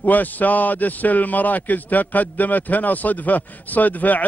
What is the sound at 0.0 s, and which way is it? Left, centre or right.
A man's voice, left.